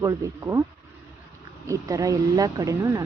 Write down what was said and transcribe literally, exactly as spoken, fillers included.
ಕೊಳ್ಬೇಕು. ಈ ಥರ ಎಲ್ಲ ಕಡೆಯೂ ನಾನು.